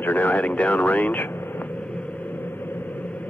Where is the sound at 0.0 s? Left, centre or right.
Left.